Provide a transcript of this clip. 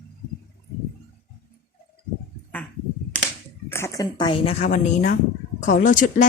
อ่ะ คัดกันไปนะคะวันนี้เนาะขอเลือกชุดแรก